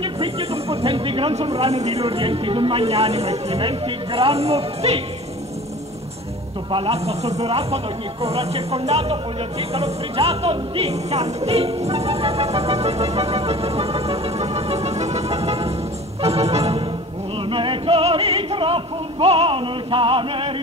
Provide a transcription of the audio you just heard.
Figlio d'un potente gran sovrano di l'Oriente, d'un magnanimo e clemente gran muftì. Tu palazzo sudorato ad ogni cura circondato, fu il titolo sfregiato di Cantì. Un me cori troppo buono il cameriere.